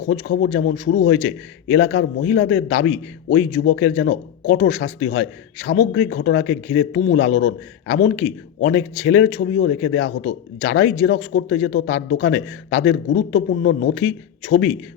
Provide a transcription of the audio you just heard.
খোঁজ খবর যেমন শুরু হয়েছে, এলাকার মহিলাদের দাবি ওই যুবকের যেন কঠোর শাস্তি হয়। সামগ্রিক ঘটনাকে ঘিরে তুমুল আলোড়ন। এমনকি অনেক ছেলের ছবিও রেখে দেওয়া হতো। যারাই জেরক্স করতে যেত তার দোকানে, তাদের গুরুত্বপূর্ণ নথি, ছবি।